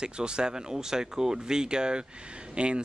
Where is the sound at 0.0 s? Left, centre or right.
Right.